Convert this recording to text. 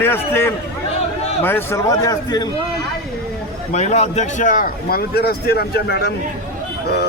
असतील, महेश सरवादे असतील, महिला अध्यक्षा मालकर असतील, आमच्या मॅडम.